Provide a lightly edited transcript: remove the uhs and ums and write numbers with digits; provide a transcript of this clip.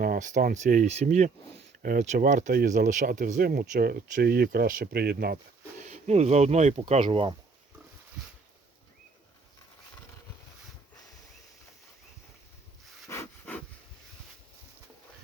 На стан цієї сім'ї, чи варто її залишати в зиму, чи її краще приєднати. Ну, заодно і покажу вам.